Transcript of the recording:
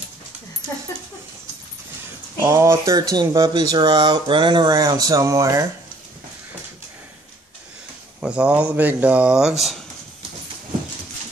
All 13 puppies are out running around somewhere with all the big dogs.